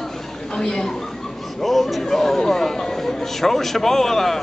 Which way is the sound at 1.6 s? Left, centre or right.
Centre.